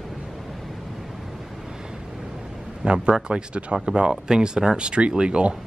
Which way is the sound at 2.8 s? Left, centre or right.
Right.